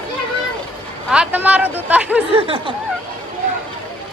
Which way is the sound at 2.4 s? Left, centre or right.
Centre.